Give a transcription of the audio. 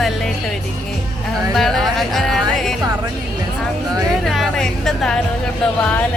നല്ലതായിട്ട് ഒരുങ്ങി. അതാണ്, അങ്ങനെയാണ് എന്റെ ധാരണ. കണ്ടോ, വാല.